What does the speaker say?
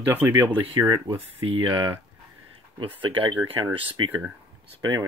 Definitely be able to hear it with the Geiger counter speaker. So, but anyway.